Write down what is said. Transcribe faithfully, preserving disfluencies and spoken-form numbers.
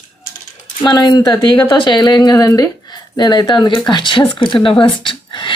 మనం ఇంత తీగతో చేయలేం కదండి, నేనైతే అందుకే కట్ చేసుకుంటున్నా ఫస్ట్.